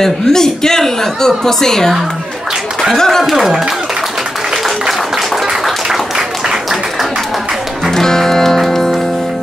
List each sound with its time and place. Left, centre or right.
0.0 s speech: centre
3.0 s speech: centre
3.3 s speech: centre
5.9 s applause: centre
7.9 s music: centre